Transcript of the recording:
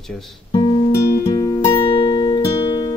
Cheers.